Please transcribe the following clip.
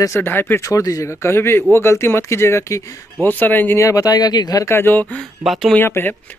से 2.5 फीट छोड़ दीजिएगा। कभी भी वो गलती मत कीजिएगा कि बहुत सारा इंजीनियर बताएगा कि घर का जो बाथरूम यहाँ पे है।